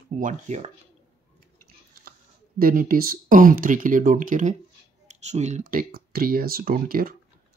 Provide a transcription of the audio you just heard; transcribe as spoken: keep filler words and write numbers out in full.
one here. Then it is three के लिए don't care है, so we'll take three as don't care.